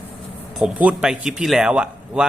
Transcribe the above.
ผมพูดไปคลิปที่แล้วอะว่า